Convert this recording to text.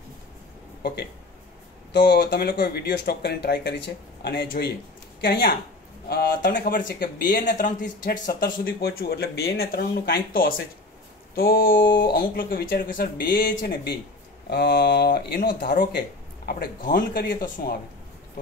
Okay, તો તમે લોકોએ વિડીયો સ્ટોપ કરીને ટ્રાય કરી છે અને જોઈએ કે અહીંયા તમને ખબર છે કે 2 અને 3થી ઠેઠ 17 સુધી પહોંચવું એટલે 2 ને 3નું કાંઈક તો હશે જ. તો અમુક લોકો વિચાર્યું કે સર, 2 છે ને 2, એનો ધારો કે આપણે ઘન કરીએ તો શું આવે? તો